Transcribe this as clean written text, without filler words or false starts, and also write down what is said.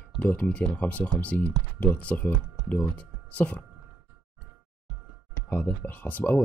dot 255.0.0. هذا الخاص بأول.